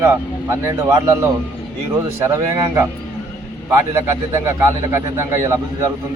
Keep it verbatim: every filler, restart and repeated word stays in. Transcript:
పన్నెండు వార్డులలో ఈరోజు శరవేగంగా పార్టీలకు అతీతంగా, కాలనీలకు అతీతంగా ఇలా అభివృద్ధి జరుగుతుంది.